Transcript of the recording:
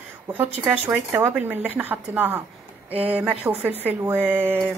وحطي فيها شوية توابل من اللي إحنا حطيناها، ملح وفلفل.